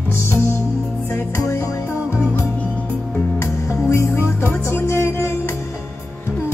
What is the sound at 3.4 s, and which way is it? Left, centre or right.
Music, left.